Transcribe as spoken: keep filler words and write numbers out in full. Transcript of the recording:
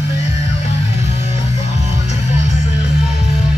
Meu amor, onde você for.